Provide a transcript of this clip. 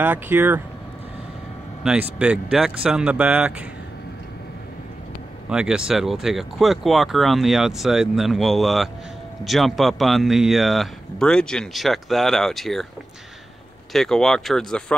Back here, nice big decks on the back. Like I said, we'll take a quick walk around the outside and then we'll jump up on the bridge and check that out here. Take a walk towards the front.